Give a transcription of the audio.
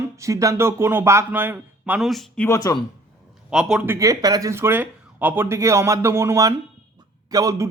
সিদ্ধান্ত কোনো বাক নয় মানুষ ইবচন। অপরদিকে প্যারা চেঞ্জ করে, অপরদিকে অমাধ্যম অনুমান কেবল দুটি।